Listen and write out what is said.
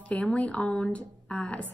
Family-owned.